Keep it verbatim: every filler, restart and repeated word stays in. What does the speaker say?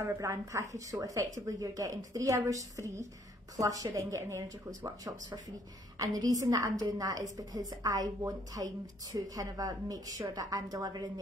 Hour brand package, so effectively you're getting three hours free, plus you're then getting the Energy Codes workshops for free. And the reason that I'm doing that is because I want time to kind of uh, make sure that I'm delivering the